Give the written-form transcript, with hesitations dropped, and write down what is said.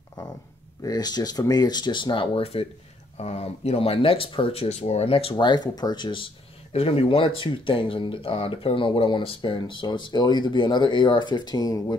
It's just, for me, it's just not worth it. You know, my next purchase or my next rifle purchase is going to be one or two things, and depending on what I want to spend. So it'll either be another AR-15,